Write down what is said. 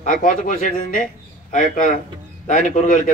ఆ కోత కోసేది ఆ యొక్క దాన్ని కొనుగోలు.